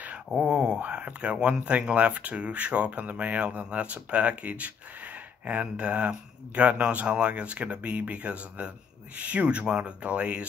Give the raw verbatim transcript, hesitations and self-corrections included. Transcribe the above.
Oh, I've got one thing left to show up in the mail, and that's a package. And uh, God knows how long it's gonna be because of the huge amount of delays.